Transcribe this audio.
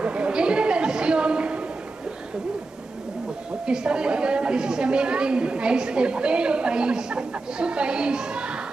Y hay una canción que está dedicada precisamente a este bello país, su país.